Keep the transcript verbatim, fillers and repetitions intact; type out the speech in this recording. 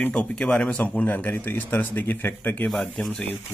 इन topic के बारे में संपूर्ण जानकारी तो इस तरह से देखिए फैक्टर के माध्यम से।